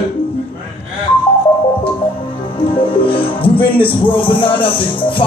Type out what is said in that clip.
We're in this world, but not of it.